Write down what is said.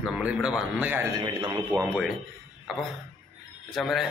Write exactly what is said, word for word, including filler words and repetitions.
നമ്മളിവിടെ വന്ന കാര്യത്തിന് വേണ്ടി നമ്മൾ പോകാൻ പോയാണ്. അപ്പോൾ മച്ചാൻ.